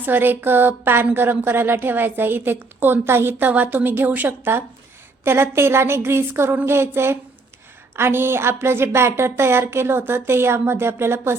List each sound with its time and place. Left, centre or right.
0.0 s a woman's voice: right